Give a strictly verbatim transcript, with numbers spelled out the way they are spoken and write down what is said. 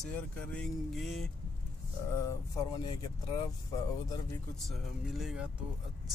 Share करेंगे फरवनिया की तरफ, उधर भी कुछ मिलेगा तो अच्छा।